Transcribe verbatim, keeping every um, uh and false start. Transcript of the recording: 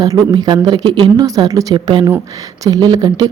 మీకు అందరికీ ఎన్నోసార్లు చెప్పాను, చెల్లెల కంటే.